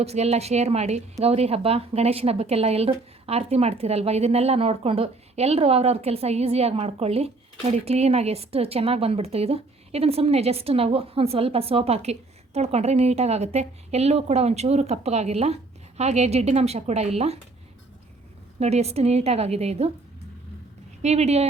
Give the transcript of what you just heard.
ಗ್ರೂಪ್ಸ್ಗೆಲ್ಲ share ಮಾಡಿ. ಗೌರಿ ಹಬ್ಬ, ಗಣೇಶನ ಹಬ್ಬಕ್ಕೆಲ್ಲ ಎಲ್ಲರೂ ಆರತಿ ಮಾಡ್ತೀರಲ್ವ, ಇದನ್ನೆಲ್ಲ ನೋಡಿಕೊಂಡು ಎಲ್ಲರೂ ಅವ್ರವ್ರ ಕೆಲಸ ಈಸಿಯಾಗಿ ಮಾಡ್ಕೊಳ್ಳಿ. ನೋಡಿ, ಕ್ಲೀನಾಗಿ ಎಷ್ಟು ಚೆನ್ನಾಗಿ ಬಂದ್ಬಿಡ್ತು ಇದು. ಇದನ್ನು ಸುಮ್ಮನೆ ಜಸ್ಟ್ ನಾವು ಒಂದು ಸ್ವಲ್ಪ ಸೋಪ್ ಹಾಕಿ ತೊಳ್ಕೊಂಡ್ರೆ ನೀಟಾಗಾಗುತ್ತೆ. ಎಲ್ಲೂ ಕೂಡ ಒಂಚೂರು ಕಪ್ಪಗಾಗಿಲ್ಲ, ಹಾಗೆ ಜಿಡ್ಡಿನಂಶ ಕೂಡ ಇಲ್ಲ. ನೋಡಿ, ಎಷ್ಟು ನೀಟಾಗಿದೆ ಇದು. ಈ ವಿಡಿಯೋ.